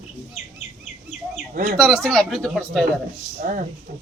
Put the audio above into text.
ಇಂಥ ರಸ್ತೆಗಳನ್ನ ಅಭಿವೃದ್ಧಿ ಪಡಿಸ್ತಾ ಇದ್ದಾರೆ.